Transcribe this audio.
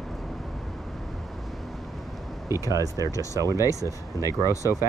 Because they're just so invasive and they grow so fast.